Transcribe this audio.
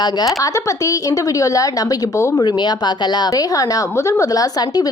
அத பத்தி இந்த வீடியோல நம்ம இப்போ முழுமையா பார்க்கலாம். ரேஹானா முதல் முதலா சன் டிவி.